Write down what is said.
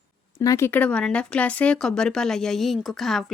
నాకు ఇక్కడ 1.5 గ్లాసే కొబ్బరి పాలు అయ్యాయి. ఇంకొక హాఫ్.